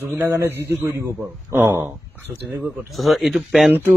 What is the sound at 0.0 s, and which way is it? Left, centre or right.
A man's voice, right.